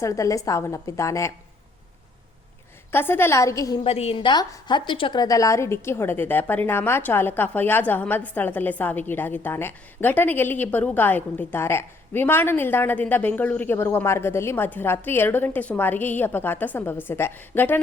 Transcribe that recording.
ಸ್ಥಳದಲ್ಲೇ ಸಾವನ್ನಪ್ಪಿದ್ದಾನೆ. ಕಸದ ಲಾರಿಗೆ ಹಿಂಬದಿಯಿಂದ 10 ಚಕ್ರದ ಲಾರಿ ಡಿಕ್ಕಿ ಹೊಡೆದಿದೆ. ಪರಿಣಾಮ ಚಾಲಕ ಫಯಾಜ್ ಅಹಮದ್ ಸ್ಥಳದಲ್ಲೇ ಸಾವಿಗೀಡಾಗಿದ್ದಾನೆ. ಘಟನೆಯಲ್ಲಿ ಇಬ್ಬರು ಗಾಯಗೊಂಡಿದ್ದಾರೆ. ವಿಮಾನ ನಿಲ್ದಾಣದಿಂದ ಬೆಂಗಳೂರಿಗೆ ಬರುವ ಮಾರ್ಗದಲ್ಲಿ ಮಧ್ಯರಾತ್ರಿ 2 ಗಂಟೆ ಸುಮಾರಿಗೆ ಈ ಅಪಘಾತ ಸಂಭವಿಸಿದೆ. ಘಟನೆ.